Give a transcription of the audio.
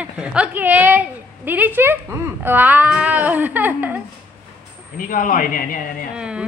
โอเค Delicious. ว้าว อันนี้ก็อร่อยเนี่ย